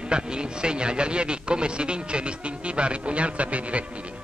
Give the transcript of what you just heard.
Insegna agli allievi come si vince l'istintiva ripugnanza per i rettili.